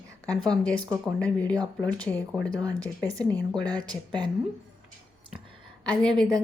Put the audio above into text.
Confirm చేసుకోకుండా video upload చేయకూడదు అని చెప్పేసి నేను కూడా చెప్పాను. అదేవిధంగా.